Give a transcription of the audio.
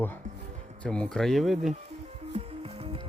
Цьому краєвиді.